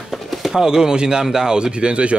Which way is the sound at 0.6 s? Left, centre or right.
Centre.